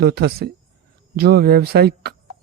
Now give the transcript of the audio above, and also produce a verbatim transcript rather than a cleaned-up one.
થશે. જો વ્યવસાયિક.